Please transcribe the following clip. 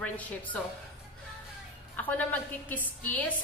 Friendship. So, ako na magkikiskis.